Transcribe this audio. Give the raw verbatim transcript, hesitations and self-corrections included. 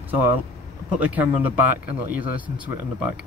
So I'll put the camera on the back and let you listen to it on the back.